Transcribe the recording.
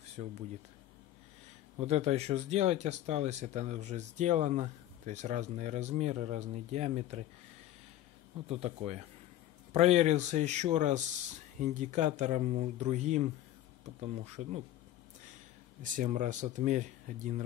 Все будет. Вот это еще сделать осталось, это уже сделано. То есть разные размеры, разные диаметры. Вот то такое. Проверился еще раз индикатором другим, потому что, ну, 7 раз отмерь, один.